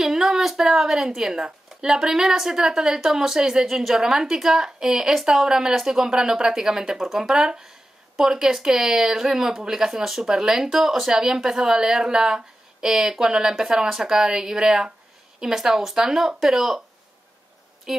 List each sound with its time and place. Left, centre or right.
0.0 s a woman's voice: centre
17.9 s speech: centre